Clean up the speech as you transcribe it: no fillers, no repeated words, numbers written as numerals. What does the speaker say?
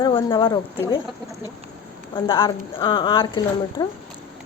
1 hour ಹೋಗ್ತೀವಿ, ಒಂದು 6 kilometre.